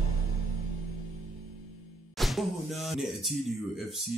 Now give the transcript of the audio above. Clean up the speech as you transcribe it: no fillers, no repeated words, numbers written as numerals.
وهنا نأتي ل UFC.